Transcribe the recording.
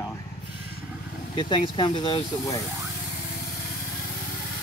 Good things come to those that wait.